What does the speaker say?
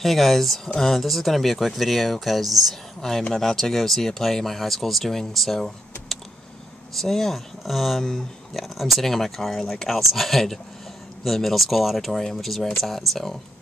Hey guys, this is going to be a quick video because I'm about to go see a play my high school's doing, so yeah, I'm sitting in my car, like, outside the middle school auditorium, which is where it's at, so.